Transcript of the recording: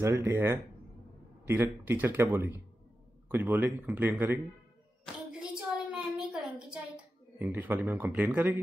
Result day है, teacher क्या बोलेगी? कुछ बोलेगी, कंप्लेन करेगी? इंग्लिश वाले मैम ही करेंगे शायद। इंग्लिश वाली मैम कंप्लेन करेगी?